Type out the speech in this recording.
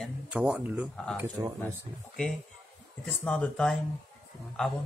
Cowok dulu. Oke, cowok. Oke, it is now the time I want.